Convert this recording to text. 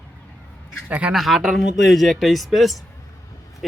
এখানে হাঁটার মতো এই যে একটা স্পেস।